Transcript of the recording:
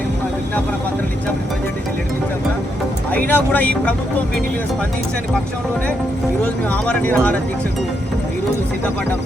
విజ్ఞాపన పత్రాలు ఇచ్చాం, రిప్రజెంటేషన్ లెటర్ ఇచ్చాం. అయినా కూడా ఈ ప్రభుత్వం వీటి మీద స్పందించని పక్షంలోనే ఈరోజు మేము ఆమరణ నిరాహార దీక్షకు ఈరోజు సిద్ధపడ్డాం.